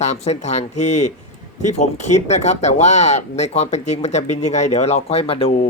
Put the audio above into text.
ตามเส้นทางที่ผมคิดนะครับ แต่ว่าในความเป็นจริงมันจะบินยังไง เดี๋ยวเราค่อยมาดู